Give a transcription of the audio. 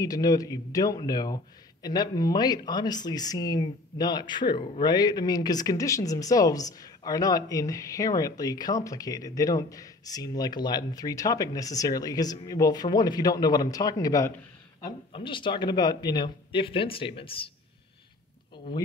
Need to know that you don't know, and that might honestly seem not true, right? I mean, because conditions themselves are not inherently complicated. They don't seem like a Latin 3 topic necessarily, because, well, for one, if you don't know what I'm talking about, I'm just talking about, you know, if-then statements. We